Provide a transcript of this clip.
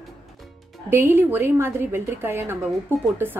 daily ஒரே மாதிரி வெள்ளரிக்காயை நம்ம உப்பு போட்டு